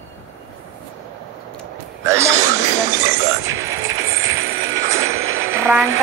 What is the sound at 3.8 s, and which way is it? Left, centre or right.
Vehicle, right.